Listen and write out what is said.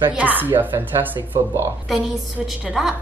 To see a fantastic football. Then he switched it up.